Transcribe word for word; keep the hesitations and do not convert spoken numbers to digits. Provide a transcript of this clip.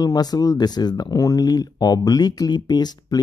Muscle. This is the only obliquely placed.